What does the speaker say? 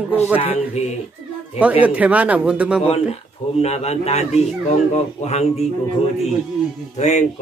Sangbi. Kon ego themana bonduma kon phumnaban tandi, konggo kohangdi kokhodi. Thoeng.